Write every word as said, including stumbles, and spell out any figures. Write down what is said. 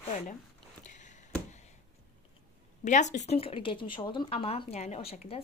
Böyle. Biraz üstün körü geçmiş oldum ama yani o şekilde.